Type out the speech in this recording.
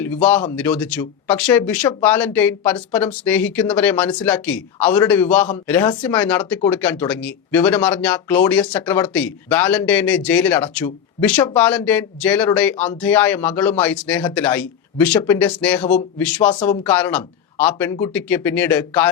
വിവാഹം നിരോധിച്ചു. പക്ഷേ ബിഷപ്പ് വാലന്റൈൻ പരസ്പരം സ്നേഹിക്കുന്നവരെ മനസ്സിലാക്കി അവരുടെ വിവാഹം രഹസ്യമായി നടത്തിക്കൊടുക്കാൻ തുടങ്ങി. വിവരമറിഞ്ഞ ക്ലോഡിയസ് ചക്രവർത്തി വാലന്റൈനെ ജയിലിൽ അടച്ചു. Bishop Valentine ജയിലറുടെ അന്ധയായ മകളുമായി സ്നേഹത്തിലായി. ബിഷപ്പിന്റെ സ്നേഹവും വിശ്വാസവും കാരണം ആ പെൺകുട്ടിക്ക് പിന്നീട്